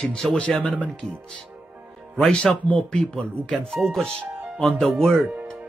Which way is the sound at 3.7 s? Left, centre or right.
Centre.